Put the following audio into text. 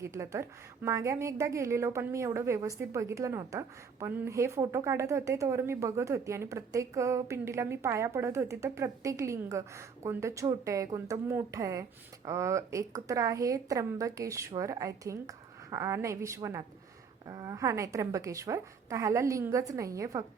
बघितलं तर मागे आम्ही एकदा गेलेलो, पण मी एवढं व्यवस्थित बघितलं नव्हतं. पण हे फोटो काढत होते तोवर मी बघत होती आणि प्रत्येक पिंडीला मी पाया पडत होती. तर प्रत्येक लिंग कोणतं छोटं आहे, कोणतं मोठं आहे. एक तर आहे त्र्यंबकेश्वर I think, हा नाही विश्वनाथ, हा नाही त्र्यंबकेश्वर. तर ह्याला लिंगच नाही आहे फक्त.